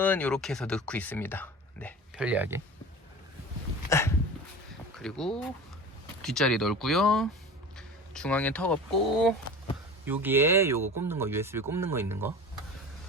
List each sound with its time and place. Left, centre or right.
0.0 s speech: centre
3.8 s dog: centre
4.9 s speech: centre
10.8 s speech: right
11.1 s speech: centre